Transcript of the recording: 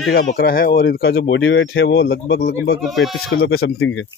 का बकरा है और इनका जो बॉडी वेट है वो लगभग 35 किलो के समथिंग है।